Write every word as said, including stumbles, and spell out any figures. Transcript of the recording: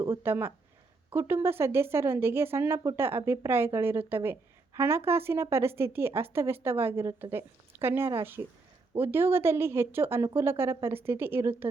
ಉತ್ತಮ. ಕುಟುಂಬ ಸದಸ್ಯರೊಂದಿಗೆ ಸಣ್ಣ ಪುಟ್ಟ ಅಭಿಪ್ರಾಯಗಳಿರುತ್ತವೆ. ಹಣಕಾಸಿನ ಪರಿಸ್ಥಿತಿ ಅಸ್ತವ್ಯಸ್ತವಾಗಿರುತ್ತದೆ. ಕನ್ಯಾ ರಾಶಿ. ಉದ್ಯೋಗದಲ್ಲಿ ಹೆಚ್ಚು ಅನುಕೂಲಕರ ಪರಿಸ್ಥಿತಿ ಇರುತ್ತದೆ.